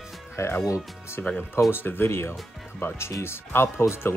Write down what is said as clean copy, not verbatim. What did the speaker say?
I will see if I can post the video about cheese. I'll post the